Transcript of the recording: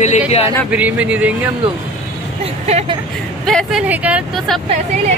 लेके आना, फ्री में नहीं देंगे हम लोग। पैसे लेकर तो सब पैसे ही।